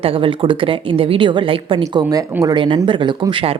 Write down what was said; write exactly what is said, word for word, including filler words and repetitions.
தகவல் கொடுக்குறேன். இந்த வீடியோவை லைக் பண்ணிக்கோங்க, உங்களுடைய நண்பர்களுக்கும் ஷேர்.